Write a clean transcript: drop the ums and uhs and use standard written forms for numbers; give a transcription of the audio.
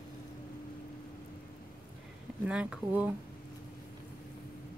Isn't that cool?